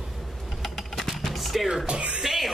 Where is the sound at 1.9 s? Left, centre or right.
Right.